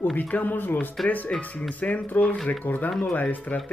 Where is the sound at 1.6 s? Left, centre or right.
Left.